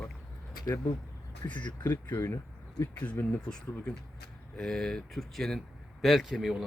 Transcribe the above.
Ve bu küçücük Kırık Köyü'nü 300 bin nüfuslu bugün Türkiye'nin bel kemiği olan